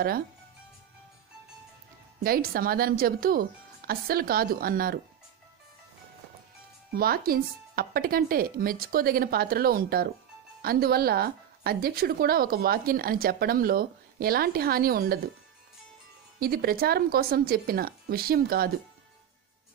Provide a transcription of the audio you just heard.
Guide సమాధానం చెబుతూ అస్సలు కాదు అన్నారు. వాకిన్స్ అప్పటికంటే మెచ్చుకోదగిన పాత్రలో ఉంటారు. అందువల్ల అధ్యక్షుడు కూడా ఒక వాకిన్ అని చెప్పడంలో ఎలాంటి హాని ఉండదు. ఇది ప్రచారం కోసం చెప్పిన విషయం కాదు.